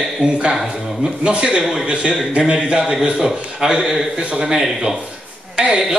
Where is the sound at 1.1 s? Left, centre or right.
Right.